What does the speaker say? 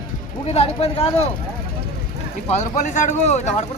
ఊరికి అడిగిపోయింది కాదు, నీ 10 రూపాయలు ఇచ్చి అడుగు. ఇట్లా పడుకుంటే.